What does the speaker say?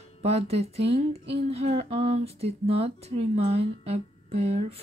But the thing in her arms did not remain a bear.